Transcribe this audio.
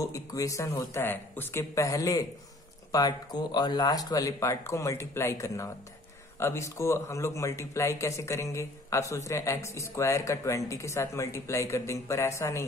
Equation होता है उसके पहले पार्ट को और लास्ट वाले पार्ट को मल्टीप्लाई करना होता है। अब इसको हम लोग मल्टीप्लाई कैसे करेंगे? आप सोच रहे हैं एक्स स्क्वायर का 20 के साथ मल्टीप्लाई कर देंगे, पर ऐसा नहीं।